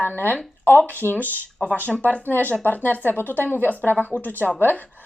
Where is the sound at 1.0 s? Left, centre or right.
Right.